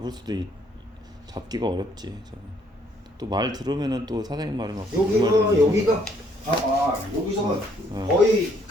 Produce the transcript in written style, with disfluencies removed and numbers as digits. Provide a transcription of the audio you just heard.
수도 잡기가 어렵지. 저건. 또 말 들으면은 또 사장님 말이 맞고 누구 말 들으면 여기가 봐봐. 여기서 거의.